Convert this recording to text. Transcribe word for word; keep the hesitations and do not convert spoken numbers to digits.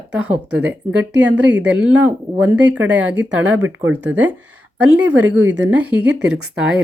ಹೋಗ್ತದೆ. ಗಟ್ಟಿ ಅಂದರೆ ಇದೆಲ್ಲ ಒಂದೇ ಕಡೆ ಆಗಿ ತಳ ಬಿಟ್ಕೊಳ್ತದೆ. ಅಲ್ಲಿವರೆಗೂ ಇದನ್ನು ಹೀಗೆ ತಿರುಗಿಸ್ತಾ.